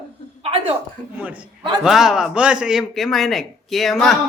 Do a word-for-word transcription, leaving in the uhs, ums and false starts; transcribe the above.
પાદો. વાહ વાહ, બસ એમ કેમાં એને કેમાં.